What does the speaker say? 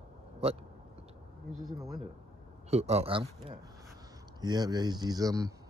What? He's just in the window. Who? Oh, Adam? Yeah. Yeah, he's.